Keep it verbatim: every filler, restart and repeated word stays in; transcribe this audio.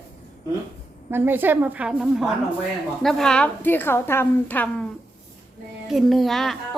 หืม มันไม่ใช่มะพร้าวน้ำหอม หวานหนองแวงบอก มะพร้าวที่เขาทำทำกินเนื้อ